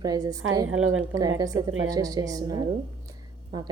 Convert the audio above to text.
Prices. Hi, hello, welcome back to అయితే purchase చేస్తున్నారు. మాకు.